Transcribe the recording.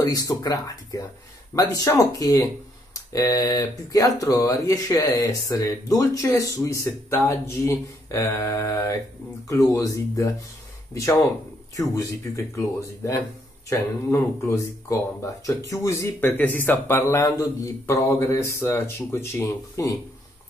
Aristocratica, ma diciamo che più che altro riesce a essere dolce sui settaggi closed, diciamo chiusi più che closed, eh? Cioè non closed combat, cioè chiusi perché si sta parlando di Progress 500, quindi.